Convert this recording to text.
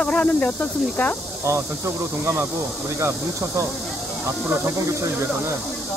하는데 어떻습니까? 전적으로 동감하고 우리가 뭉쳐서 앞으로 정권 교체를 위해서는.